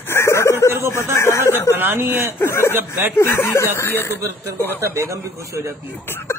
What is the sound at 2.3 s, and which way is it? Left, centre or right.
Speech, left.